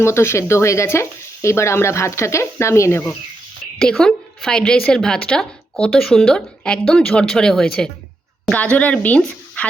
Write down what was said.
মতো সেদ্ধ হয়ে গেছে। এইবার আমরা ভাতটাকে নামিয়ে নেব। দেখুন, ফ্রাইড রাইসের ভাতটা কত সুন্দর একদম ঝরঝরে হয়েছে। গাজর আর বিনস।